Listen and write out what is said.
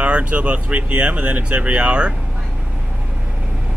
Hour until about 3 p.m. and then it's every hour.